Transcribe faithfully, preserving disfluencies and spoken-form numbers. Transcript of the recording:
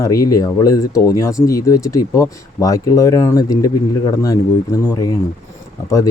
അറിയില്ലേ, അവൾ ഇത് തോന്നിയാസം ചെയ്ത് വെച്ചിട്ട് ഇപ്പോൾ ബാക്കിയുള്ളവരാണ് ഇതിന്റെ പിന്നിൽ കിടന്ന് അനുഭവിക്കണമെന്ന് പറയുകയാണ്. അപ്പോൾ.